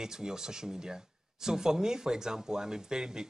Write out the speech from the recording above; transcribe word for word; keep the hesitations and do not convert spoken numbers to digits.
With your social media. So for me, for example, I'm a very big